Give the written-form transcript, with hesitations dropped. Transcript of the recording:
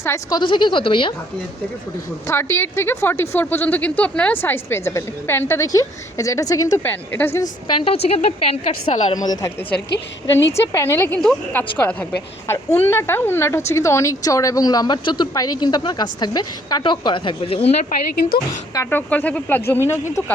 Size কত থেকে কত ভাইয়া? 38 থেকে 44। 38 থেকে 44 পর্যন্ত কিন্তু আপনারা সাইজ পেয়ে যাবেন। প্যান্টটা দেখি, এই যে এটা হচ্ছে কিন্তু প্যান্ট, এটা কিন্তু প্যান্টটা হচ্ছে কি আপনার প্যান্ট কাট সালোয়ারের মধ্যে থাকতেছে আর কি। এটা নিচে প্যানেলে কিন্তু কাজ করা থাকবে। আর উন্নাটা হচ্ছে কিন্তু অনেক চওড়া এবং লম্বা, চতুর পাইরে কিন্তু আপনার কাজ থাকবে, কাটওয়ার্ক করা থাকবে। যে উন্নার পাইরে কিন্তু কাটওয়ার্ক করা থাকবে, প্লাস জমিনেও কিন্তু।